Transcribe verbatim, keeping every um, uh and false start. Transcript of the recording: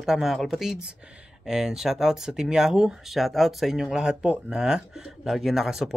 Mga kalapatids. And shout out sa Team Yahoo, shout out sa inyong lahat po na lagi nakasuporta.